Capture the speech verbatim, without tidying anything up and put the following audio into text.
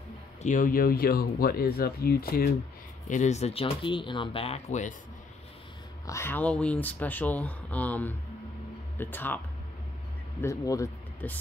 Yo, yo, yo, what is up, YouTube? It is the Junkie, and I'm back with a Halloween special. Um, the top, the, well, the, the